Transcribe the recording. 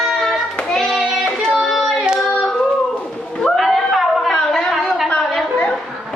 Birthday to you. อะไรเป่า เป่าแล้วเร็วเป่าแล้วเร็ว